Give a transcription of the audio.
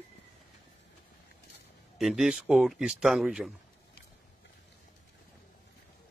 In this old eastern region.